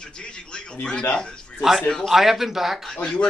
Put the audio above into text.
Have you been back to Staples? I have been back. Oh, you were.